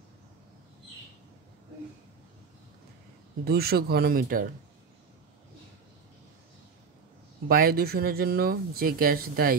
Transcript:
200 ঘনমিটার। বায়ু দূষণের জন্য যে গ্যাস দায়ী।